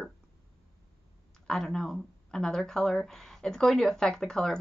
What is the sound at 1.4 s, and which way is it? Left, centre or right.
Speech, centre.